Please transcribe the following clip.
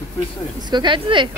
Tipo isso aí. Isso que eu quero dizer.